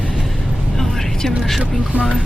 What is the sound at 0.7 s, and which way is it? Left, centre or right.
Vehicle, centre.